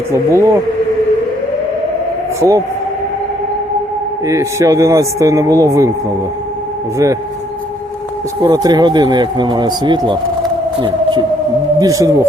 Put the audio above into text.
Світло було. Хлоп. І ще 11 не було, вимкнуло. Вже скоро 3 години, як немає світла. Ні, більше 2.